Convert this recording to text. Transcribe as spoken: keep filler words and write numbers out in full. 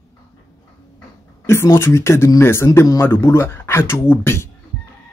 If not wickedness, ndị mmadụ bụrụ ajọ obi.